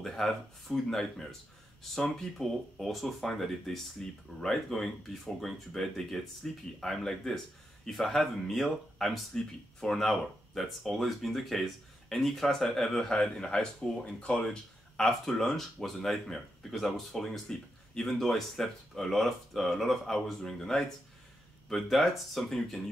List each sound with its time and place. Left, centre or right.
0.0 s speech: centre